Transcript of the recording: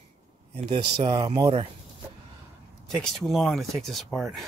In this motor. It takes too long to take this apart.